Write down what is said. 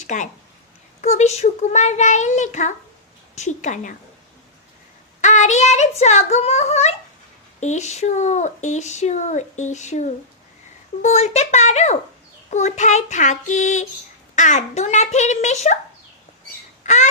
নমস্কার। কবি সুকুমার রায়ের লেখা ঠিকানা। আরে আরে জগমোহন, এসো এসো এসো, বলতে পারো কোথায় থাকে আদ্যনাথের মেশো?